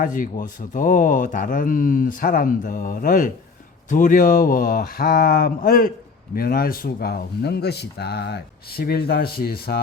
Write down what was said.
가지고서도 다른 사람들을 두려워함을 면할 수가 없는 것이다. 11-4.